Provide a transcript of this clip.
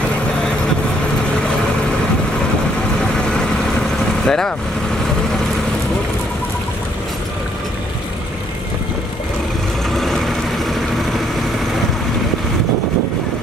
Raina ma'am.